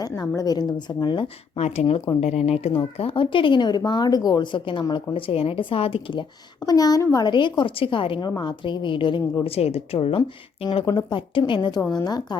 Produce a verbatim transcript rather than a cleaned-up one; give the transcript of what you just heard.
നമ്മൾ വരും ദിവസങ്ങളിൽ മാറ്റങ്ങൾ കൊണ്ടുവരാനായിട്ട് നോക്കുക. ഒറ്റയടിക്കിങ്ങനെ ഒരുപാട് ഗോൾസൊക്കെ നമ്മളെ കൊണ്ട് ചെയ്യാനായിട്ട് സാധിക്കില്ല. അപ്പോൾ ഞാനും വളരെ കുറച്ച് കാര്യങ്ങൾ മാത്രമേ ഈ വീഡിയോയിൽ ഇൻക്ലൂഡ് ചെയ്തിട്ടുള്ളൂ. നിങ്ങളെ കൊണ്ട് പറ്റും എന്ന് തോന്നുന്ന.